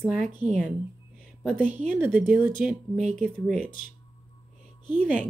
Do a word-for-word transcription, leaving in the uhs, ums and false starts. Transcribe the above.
Slack hand, but the hand of the diligent maketh rich. He that